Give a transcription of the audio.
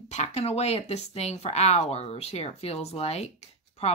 Packing away at this thing for hours here, it feels like.